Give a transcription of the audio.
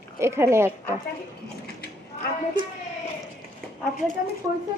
এখানে একটা। আপনাকে আমি কৈফিয়ত।